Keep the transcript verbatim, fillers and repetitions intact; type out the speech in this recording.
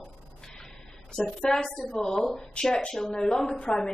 So first of all, Churchill, no longer Prime